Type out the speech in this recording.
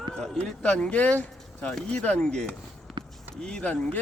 자, 1단계, 자, 2단계, 2단계.